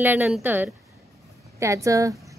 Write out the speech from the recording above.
नंतर त्याचं.